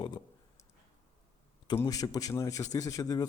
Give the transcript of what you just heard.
Тому що, починаючи з